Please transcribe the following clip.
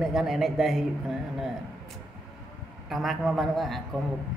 ᱜᱟᱱ ᱮᱱᱮᱡ ᱫᱟᱭ ᱦᱩᱭᱩᱜ ᱠᱟᱱᱟ, ᱚᱱᱟ ᱴᱟᱢᱟᱠ ᱢᱟ ᱵᱟᱹᱱᱩᱜᱼᱟ, ᱠᱚᱢ᱾